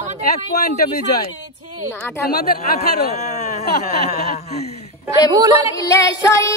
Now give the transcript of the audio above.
1 পয়েন্টে বিজয়। তোমাদের 18। ভুল হইলে।